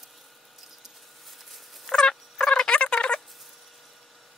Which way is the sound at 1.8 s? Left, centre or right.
Centre.